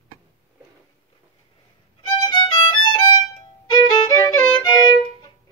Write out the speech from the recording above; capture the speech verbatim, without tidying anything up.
(no speech)